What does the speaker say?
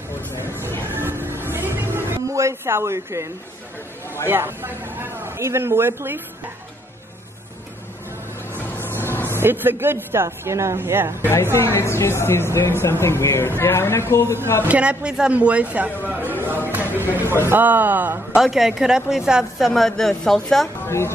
More sour cream. Yeah. Even more, please. It's the good stuff, you know, yeah. I think it's just he's doing something weird. Yeah, I'm gonna call the cop. Can I please have more sour? Okay, could I please have some of the salsa?